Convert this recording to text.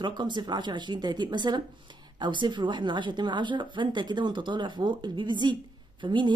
رقم 0 10 20 30 مثلا، أو 0 1 من 10 2 من 10، فانت كده وانت طالع فوق ال P بتزيد. فمين؟